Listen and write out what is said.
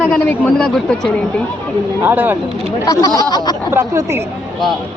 అనగానే మీకు ముందుగా గుర్తొచ్చేది ఏంటి? ఆడవాళ్ళు, ప్రకృతి.